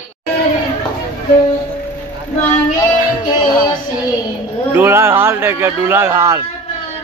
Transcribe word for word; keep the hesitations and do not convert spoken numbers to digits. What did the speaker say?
दूल्हा हाल देखे, दूल्हा हाल।